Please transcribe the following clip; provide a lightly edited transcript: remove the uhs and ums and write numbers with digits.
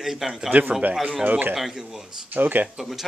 A bank. A different bank. I don't know what bank it was. Okay. But.